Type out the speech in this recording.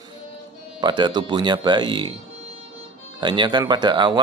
pada tubuhnya bayi. Hanya kan pada awal.